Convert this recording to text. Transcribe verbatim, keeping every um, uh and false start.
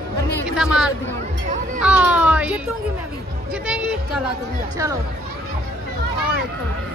کداں ماردی۔ اوئے۔ جتوں گی میں وی۔ جتے گی؟ چل آ توں وی آ۔ چلو، اوہ ویکھو۔